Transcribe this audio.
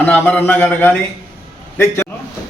అన్న అమరన్న గారు కానీ.